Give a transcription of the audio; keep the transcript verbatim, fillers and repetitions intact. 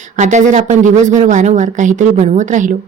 आता जर आपण दिवसभर वारंवार काहीतरी बनवत राहिलो.